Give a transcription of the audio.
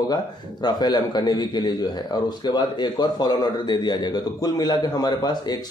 होगा Rafale M का navy के लिए जो है, और उसके बाद एक और follow on order दे दिया जाएगा। तो कुल मिला के हमारे पास एक